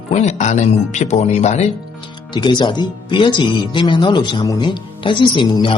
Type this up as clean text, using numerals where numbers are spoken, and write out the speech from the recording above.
ကွင်းလယ်အားနည်းမှုဖြစ်ပေါ်နေပါတယ်။ဒီကိစ္စသည် PSG ၏လျင်မြန်သောလှုပ်ရှားမှုနှင့်တိုက်စစ်ဆင်မှုများ။